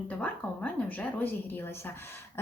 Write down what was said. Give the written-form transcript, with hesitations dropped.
Мультиварка у мене вже розігрілася.